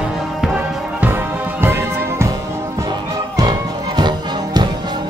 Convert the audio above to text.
Fancy.